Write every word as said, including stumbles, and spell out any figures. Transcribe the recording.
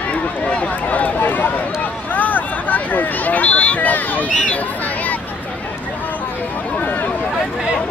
呢個咁嘅咁佢其他個時間可以。